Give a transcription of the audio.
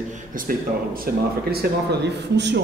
respeitar o semáforo. Aquele semáforo ali funciona.